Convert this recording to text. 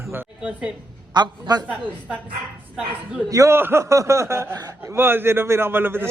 Concept. Stock is good. Yo! Boss, yan ang pinakamalupit na.